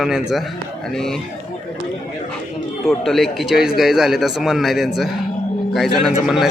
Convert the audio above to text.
यांचं आणि टोटल 41 गाई झालेत असं म्हणणं आहे त्यांचं. काही जणांचं म्हणणं आहे.